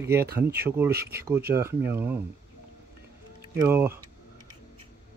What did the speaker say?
이게 단축을 시키고자 하면 요.